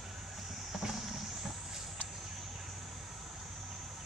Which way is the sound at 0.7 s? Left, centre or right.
Centre.